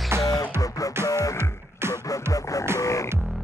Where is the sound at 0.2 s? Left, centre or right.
Left.